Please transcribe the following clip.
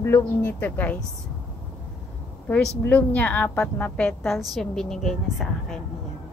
Bloom nito, guys. First bloom niya, apat na petals yung binigay niya sa akin. Ayan.